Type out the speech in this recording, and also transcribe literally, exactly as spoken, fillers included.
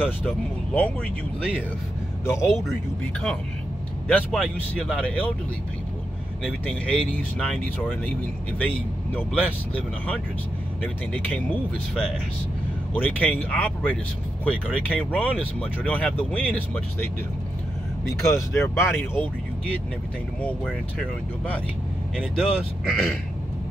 Because the longer you live, the older you become. That's why you see a lot of elderly people and everything, eighties, nineties, or even if they, you know, blessed, live in the hundreds and everything, they can't move as fast, or they can't operate as quick, or they can't run as much, or they don't have the wind as much as they do. Because their body, the older you get and everything, the more wear and tear on your body. And it does.